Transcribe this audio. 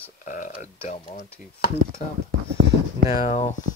Del Monte fruit cup. Now,